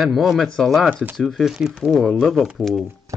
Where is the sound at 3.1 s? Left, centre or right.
Right.